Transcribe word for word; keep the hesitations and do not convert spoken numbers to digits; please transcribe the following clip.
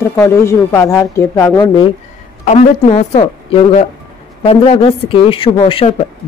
College रूपाधार के प्रांगण में अमृत महोत्सव एवं पंद्रह अगस्त के शुभ अवसर पर।